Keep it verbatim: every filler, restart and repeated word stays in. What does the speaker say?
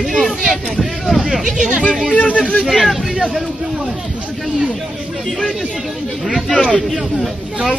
Вы мирных людей приехали убивать! Ребята,